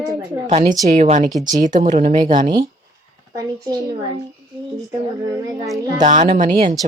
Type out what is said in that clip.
పని చేయువానికి జీతము రుణమే గాని పని చేయని వానికి జీతము రుణమే గాని దానమని.